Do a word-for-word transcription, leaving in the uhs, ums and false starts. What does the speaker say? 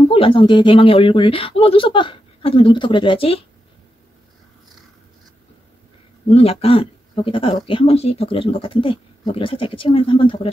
꼬리 완성. 이제 대망의 얼굴. 어머, 눈썹 봐. 하지만 눈부터 그려줘야지. 눈은 약간 여기다가 이렇게 한 번씩 더 그려준 것 같은데 여기를 살짝 이렇게 채우면서 한 번 더 그려줘.